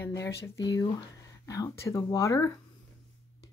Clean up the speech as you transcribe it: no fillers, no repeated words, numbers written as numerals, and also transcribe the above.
And there's a view out to the water.